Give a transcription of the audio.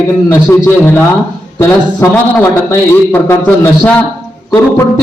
नशेचे ह्याला त्याला समाधान वाटत नाही. एक प्रकारचा नशा करू पण.